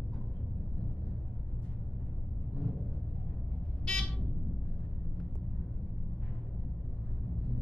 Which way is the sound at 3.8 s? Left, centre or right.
Centre.